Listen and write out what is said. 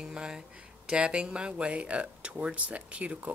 Dabbing my way up towards that cuticle.